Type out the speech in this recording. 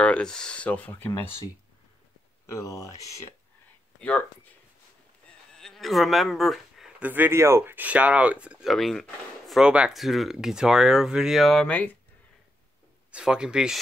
It's so fucking messy. Look at all that shit. Remember the video? Shout out, I mean, throwback to the Guitar Hero video I made. It's fucking piece of